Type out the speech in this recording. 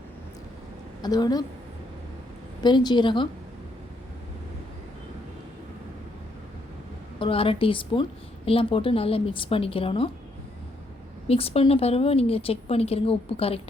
அதோட பெருஞ்சீரகம் ஒரு அரை டீஸ்பூன் எல்லாம் போட்டு நல்லா மிக்ஸ் பண்ணிக்கிறணும். மிக்ஸ் பண்ண பிறகு நீங்கள் செக் பண்ணிக்கிறங்க உப்பு கரெக்டாக.